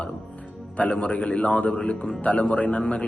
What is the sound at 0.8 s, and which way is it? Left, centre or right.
A man's voice, left.